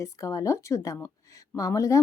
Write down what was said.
చేసుకోవాలో చూద్దాము. మామూలుగా.